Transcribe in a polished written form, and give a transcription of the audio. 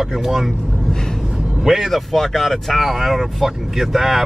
Fucking one way the fuck out of town. I don't fucking get that.